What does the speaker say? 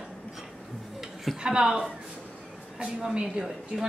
How about, how do you want me to do it? Do you want